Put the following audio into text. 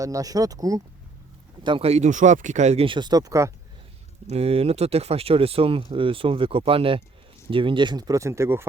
Na środku, tam kaj idōm szłapki, kaj je gynsiŏ stopka, no to te chwaściory sōm wykopane. 90% tego